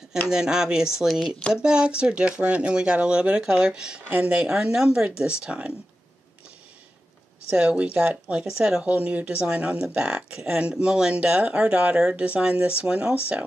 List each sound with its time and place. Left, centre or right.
0.3 s speech: centre
7.4 s speech: centre